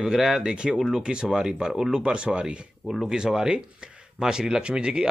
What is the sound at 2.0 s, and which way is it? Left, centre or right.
Speech, right.